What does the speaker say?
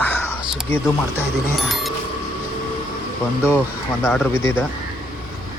ಸ್ವಿಗ್ಗಿದು ಮಾಡ್ತಾಯಿದ್ದೀನಿ. ಒಂದು ಆರ್ಡ್ರ್ ಬಿದ್ದಿದೆ.